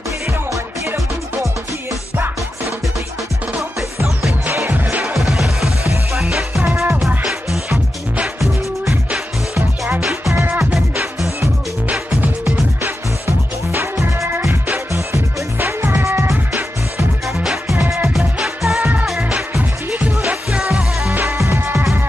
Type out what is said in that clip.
Get it on, get a move on, kids. Rock to the beat, pump it, thump it, jam, jam on. Tertawa lihat tingkahku yang jadi tak menunggu. Ini salah, begitu pun salah. Ku tanyakan mengapa hatiku rasa.